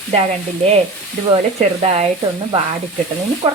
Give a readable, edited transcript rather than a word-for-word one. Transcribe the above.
ഇതാ കണ്ടില്ലേ, ഇതുപോലെ ചെറുതായിട്ടൊന്ന് വാടിക്കിട്ടണം. ഇനി.